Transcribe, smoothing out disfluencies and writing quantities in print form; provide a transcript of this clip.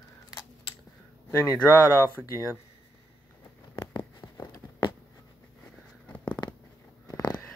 Then you dry it off again.